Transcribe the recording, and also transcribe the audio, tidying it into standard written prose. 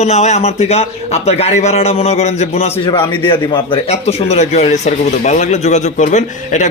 না হয় আমার থেকে আপনার গাড়ি ভাড়াটা মনে করেন যে বোনাস হিসেবে আমি দিয়ে দিব আপনার। এত সুন্দর এক জোড়া রেসার কবুতর, ভালো লাগলে যোগাযোগ করবেন। এটা।